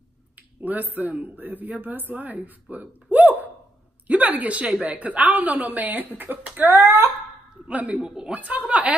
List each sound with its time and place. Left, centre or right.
0.4 s a woman's voice: right
6.6 s speech: right
7.6 s a woman's voice: right
8.0 s a woman's voice: centre
8.4 s a woman's voice: right